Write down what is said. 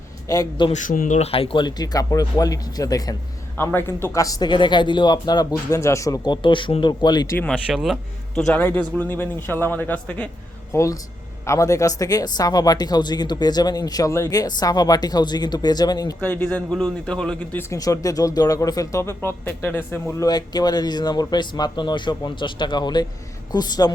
একদম সুন্দর হাই কোয়ালিটির কাপড়ের কোয়ালিটিটা দেখেন। আমরা কিন্তু কাছ থেকে দেখাই দিলেও আপনারা বুঝবেন যে আসলে কত সুন্দর কোয়ালিটি, মাশাআল্লাহ। তো যারা এই ড্রেসগুলো নেবেন ইনশাল্লাহ আমাদের কাছ থেকে সাফা বাটিক হাউসে কিন্তু পেয়ে যাবেন ইনশাল্লাহ। সাফা বাটিক হাউসে কিন্তু পেয়ে যাবেন। এই ডিজাইনগুলো নিতে হলে কিন্তু স্ক্রিনশট দিয়ে জলদি অর্ডার করে ফেলতে হবে। প্রত্যেকটা ড্রেসের মূল্য একেবারে রিজনেবল প্রাইস, মাত্র 950 টাকা হলে খুচরা।